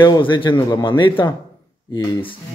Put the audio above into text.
Échenos la manita y.